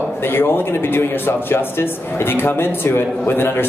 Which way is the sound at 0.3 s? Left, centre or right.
Left.